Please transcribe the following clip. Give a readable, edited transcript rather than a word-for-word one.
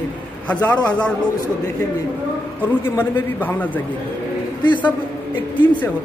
हजारों हजारों लोग इसको देखेंगे और उनके मन में भी भावना जगेगी। तो ये सब एक टीम से होता।